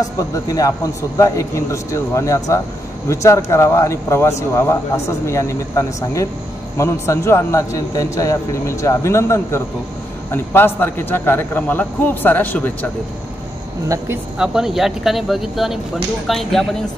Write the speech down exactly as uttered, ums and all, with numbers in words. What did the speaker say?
पद्धतीने आपण सुद्धा एक इंडस्ट्री होण्याचा विचार करावा आणि प्रवासी व्हावा, असंच मी या निमित्ताने सांगेल. म्हणून संजू अण्णाचे त्यांच्या या फीडमिलचे अभिनंदन करतो आणि पाच तारखेच्या कार्यक्रमाला खूप साऱ्या शुभेच्छा देतो. नक्कीच आपण या ठिकाणी बघितलं आणि बंडू काकांनी ज्या पद्धतीने.